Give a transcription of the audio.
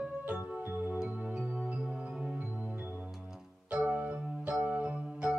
(no speech)